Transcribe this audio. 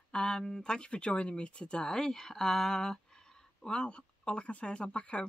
Thank you for joining me today. Well, all I can say is I'm back home.